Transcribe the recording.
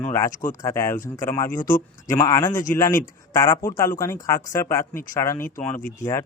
રાજકોટ ખાતે આયોજન કરવામાં આવ્યું હતું, જેમાં આણંદ જિલ્લાની તારાપુર તાલુકાની ખાખસર પ્રાથમિક શાળાની ત્રણ વિદ્યાર્થી.